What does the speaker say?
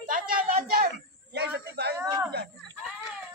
Lancar, lancar. Ya, setiba.